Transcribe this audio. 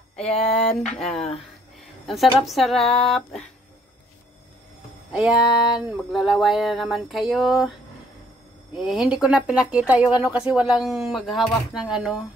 Ayan. Ang sarap-sarap. Ayan, maglalaway na naman kayo. Eh, hindi ko na pinakita yung ano kasi walang maghawak ng ano.